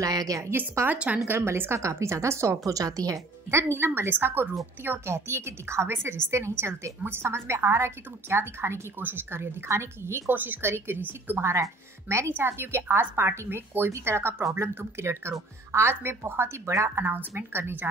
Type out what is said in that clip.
बुलाया गया। ये बात जानकर मलिश्का काफी ज्यादा सॉफ्ट हो जाती है। इधर नीलम मलिश्का को रोकती है और कहती है कि दिखावे से रिश्ते नहीं चलते। मुझे समझ में आ रहा है कि तुम क्या दिखाने की कोशिश कर रही हो। दिखाने की ये कोशिश करी कि ऋषि तुम्हारा है। मैं नहीं चाहती हूँ कि आज पार्टी में कोई भी तरह का प्रॉब्लम तुम क्रिएट करो। आज मैं बहुत ही बड़ा अनाउंसमेंट करने जा